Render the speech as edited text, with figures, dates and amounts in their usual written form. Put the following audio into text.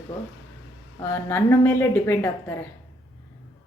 ನನ್ನ ಮೇಲೆ ಡಿಪೆಂಡ್ ಆಗ್ತಾರೆ.